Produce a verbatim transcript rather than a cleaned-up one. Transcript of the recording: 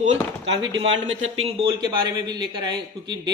Ball काफी demand में थे, पिंक बॉल के बारे में भी लेकर आए क्योंकि।